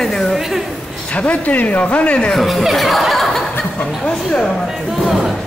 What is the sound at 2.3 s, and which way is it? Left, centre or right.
Speech, centre.